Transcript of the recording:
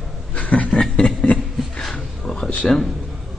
ברוך השם.